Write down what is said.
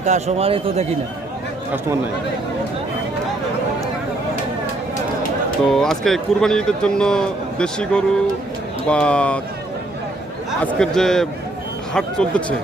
কাস্টমারই তো দেখি না। কাস্টমার নাই। তো আজকে কুরবানি ঈদের জন্য দেশি গরু বা আজকের যে হাট চলতেছে।